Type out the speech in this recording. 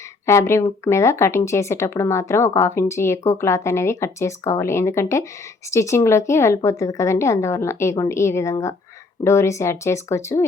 Fabric మీద cutting చేసేటప్పుడు మాత్రం ఒక హాఫ్ ఇంచ్ ఎక్కువ క్లాత్ అనేది కట్ చేసుకోవాలి, ఎందుకంటే స్టిచ్చింగ్లోకి వెళ్ళిపోతుంది కదండి. అందువలన ఇగోండి ఈ విధంగా డోరీస్ యాడ్ చేసుకోవచ్చు.